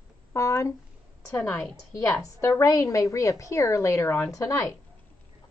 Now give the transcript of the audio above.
On tonight. Yes, the rain may reappear later on tonight.